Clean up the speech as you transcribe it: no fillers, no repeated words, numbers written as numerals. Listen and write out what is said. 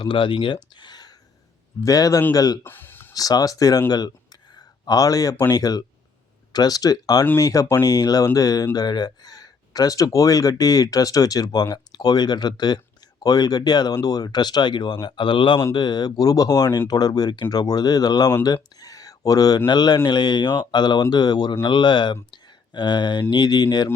மறந்துடாதீங்க. வேதங்கள், சாஸ்திரங்கள், ஆலய பணிகள், ட்ரஸ்ட்டு, ஆன்மீக பணியில் வந்து இந்த ட்ரஸ்ட்டு கோவில் கட்டி ட்ரஸ்ட்டு வச்சுருப்பாங்க. கோவில் கட்டுறது, கோவில் கட்டி அதை வந்து ஒரு ட்ரஸ்ட் ஆக்கிடுவாங்க. அதெல்லாம் வந்து குரு பகவானின் தொடர்பு இருக்கின்ற பொழுது இதெல்லாம் வந்து ஒரு நல்ல நிலையையும் அதில் வந்து ஒரு நல்ல நீதி நேர்மை.